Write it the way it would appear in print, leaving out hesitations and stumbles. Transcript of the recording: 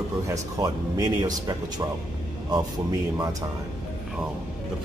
Has caught many of speckled trout for me in my time. The